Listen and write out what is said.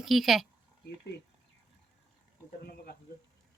की काय? येते मित्रांनो, बघा.